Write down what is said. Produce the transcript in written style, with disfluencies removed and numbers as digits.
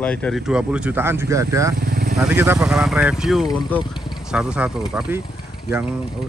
Mulai dari 20 jutaan juga ada. Nanti kita bakalan review untuk satu-satu. Tapi yang